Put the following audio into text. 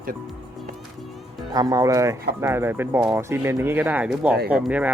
จะ ทำเอาเลย ครับ ได้เลยเป็นบ่อซีเมนต์อย่างนี้ก็ได้ หรือบ่อกลมใช่ไหม?